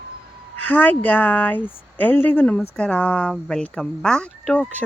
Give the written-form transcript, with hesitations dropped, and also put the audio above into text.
Hi guys, ಎಲ್ರಿಗೂ ನಮಸ್ಕಾರ. Welcome back to Aksha.